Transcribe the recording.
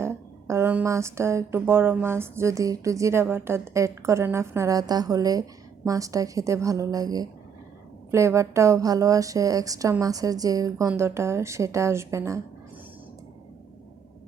কারণ মাছটা একটু বড় মাছ, যদি একটু জিরা বাটা অ্যাড করেন আপনারা তাহলে মাছটা খেতে ভালো লাগে, ফ্লেভারটাও ভালো আসে, এক্সট্রা মাছের যে গন্ধটা সেটা আসবে না।